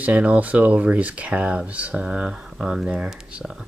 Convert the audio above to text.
And also over his calves on there. So.